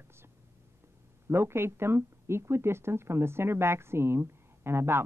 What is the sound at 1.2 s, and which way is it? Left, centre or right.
Speech, right.